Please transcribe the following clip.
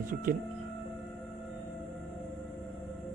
Số 9.